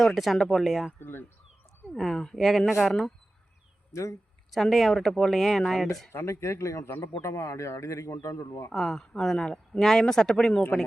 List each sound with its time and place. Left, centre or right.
0.0 s speech: centre
0.9 s speech: left
1.9 s speech: centre
3.9 s speech: left
4.5 s speech: centre
6.1 s speech: left
7.0 s speech: left
8.7 s speech: centre